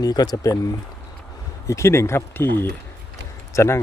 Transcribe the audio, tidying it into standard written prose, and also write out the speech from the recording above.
นี่ก็จะเป็น อีกที่หนึ่งครับที่ จะนั่ง